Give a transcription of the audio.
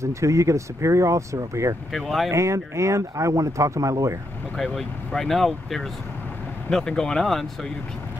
Until you get a superior officer over here. Okay, well, I am. And I want to talk to my lawyer. Okay, well, right now there's nothing going on, so you.